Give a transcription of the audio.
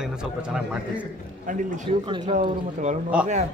ಇನ್ನೂ ಸ್ವಲ್ಪ ಚೆನ್ನಾಗಿ ಮಾಡ್ತೀವಿ ಸರ್. ಅಂಡ್ ಇಲ್ಲಿ ಶಿವಪುತ್ರ ಅವರು ಮತ್ತು ವರುಣ್ ಅವರೇ.